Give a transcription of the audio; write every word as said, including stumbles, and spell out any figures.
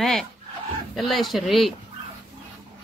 يلا يا شريك.